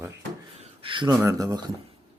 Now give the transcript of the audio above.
Şuralarda bakın.